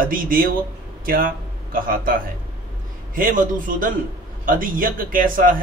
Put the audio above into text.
अधिदेव क्या कहाता है? हे मधुसूदन, अधियज्ञ कैसा